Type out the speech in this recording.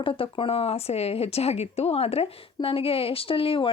ತಕ್ಕೊಳೋ ಆಸೆ ಹೆಚ್ಚಾಗಿತ್ತು. ಆದರೆ ನನಗೆ ಎಷ್ಟರಲ್ಲಿ.